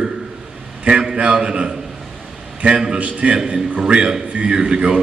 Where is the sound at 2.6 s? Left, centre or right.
Right.